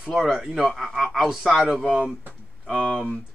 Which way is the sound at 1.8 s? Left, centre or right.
Right.